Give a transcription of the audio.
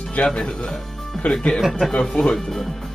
Jabbing, couldn't get him to go forward.